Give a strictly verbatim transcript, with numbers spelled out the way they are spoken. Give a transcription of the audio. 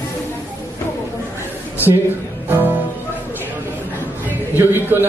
Check. यो गीतको।